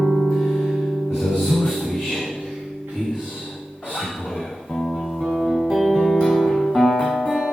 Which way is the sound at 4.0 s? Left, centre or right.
Centre.